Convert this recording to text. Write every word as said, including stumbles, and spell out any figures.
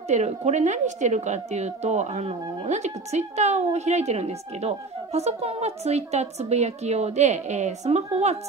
ってる、これ何してるかっていうと、あの、同じくツイッターを開いてるんですけど、パソコンはツイッターつぶやき用で、えー、スマホはツ